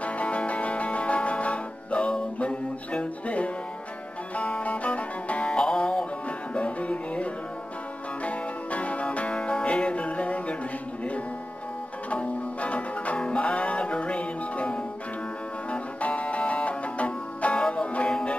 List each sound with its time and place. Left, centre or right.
0.0 s music: left
12.1 s music: left